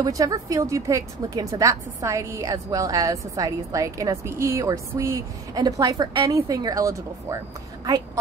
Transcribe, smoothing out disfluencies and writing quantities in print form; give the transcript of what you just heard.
Whichever field you picked, look into that society as well as societies like NSBE or SWE and apply for anything you're eligible for. I